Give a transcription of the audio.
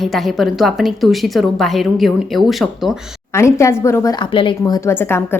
आहे, परंतु आपण एक तुळशीचं रोप बाहेरून घेऊन येऊ शकतो. आणि त्याचबरोबर आपल्याला एक महत्त्वाचं काम.